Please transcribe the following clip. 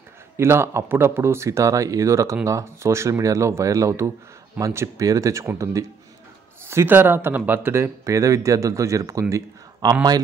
ఇలా అప్పుడప్పుడు సితార ఏదో రకంగా సోషల్ మీడియాలో వైరల్ అవుతూ మంచి పేరు తెచ్చుకుంటుంది. సితార తన బర్త్డే పేద విద్యార్థులతో జరుపుకుంది. అమ్మాయిలు.